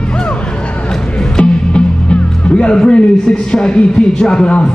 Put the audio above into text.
We got a brand new 6-track EP dropping on